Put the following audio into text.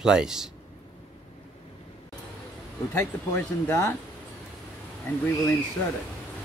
Place. We'll take the poison dart and we will insert it.